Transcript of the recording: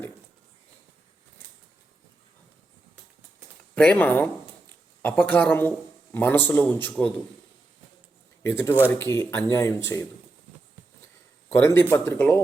ప్రేమ అపకారము మనసులో ఉంచుకోదు, ఎదుటివారికి అన్యాయం చేయదు. కొరింథీ పత్రికలో